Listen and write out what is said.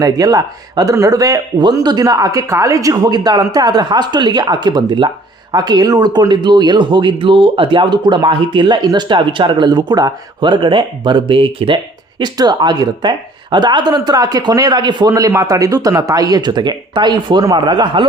ಇದೆಯಲ್ಲ, ಅದರ ನಡುವೆ ಒಂದು ದಿನ ಆಕೆ ಕಾಲೇಜಿಗೆ ಹೋಗಿದ್ದಾಳಂತೆ. ಆದರೆ ಹಾಸ್ಟೆಲ್ಲಿಗೆ ಆಕೆ ಬಂದಿಲ್ಲ. ಆಕೆ ಎಲ್ಲಿ ಉಳ್ಕೊಂಡಿದ್ಲು, ಎಲ್ಲಿ ಹೋಗಿದ್ಲು, ಅದ್ಯಾವುದು ಕೂಡ ಮಾಹಿತಿ ಇಲ್ಲ. ಇನ್ನಷ್ಟು ಆ ವಿಚಾರಗಳೆಲ್ಲವೂ ಕೂಡ ಹೊರಗಡೆ ಬರಬೇಕಿದೆ. ಇಷ್ಟು ಆಗಿರುತ್ತೆ. ಅದಾದ ನಂತರ ಆಕೆ ಕೊನೆಯದಾಗಿ ಫೋನಲ್ಲಿ ಮಾತಾಡಿದ್ದು ತನ್ನ ತಾಯಿಯ ಜೊತೆಗೆ. ತಾಯಿ ಫೋನ್ ಮಾಡಿದಾಗ ಹಲೋ.